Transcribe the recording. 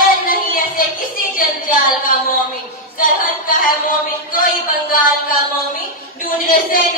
नहीं ऐसे किसी जंजाल का मोमिन, सरहद का है मोमिन कोई बंगाल का मोमिन, ढूंढने से।